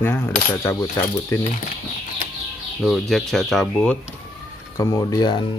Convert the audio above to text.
Udah saya cabut-cabutin nih. Tuh, jack saya cabut. Kemudian